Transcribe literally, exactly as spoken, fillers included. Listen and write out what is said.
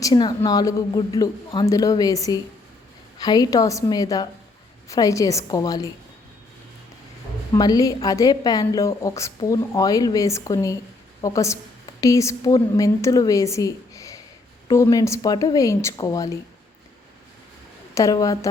చిన్న నాలుగు గుడ్లు అందులో వేసి హై టాస్ మీద ఫ్రై చేసుకోవాలి. మళ్ళీ అదే ప్యాన్లో ఒక స్పూన్ ఆయిల్ వేసుకుని ఒక టీ స్పూన్ మెంతులు వేసి టూ మినిట్స్ పాటు వేయించుకోవాలి. తర్వాత.